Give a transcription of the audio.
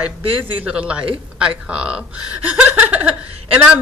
Busy little life, I call. And I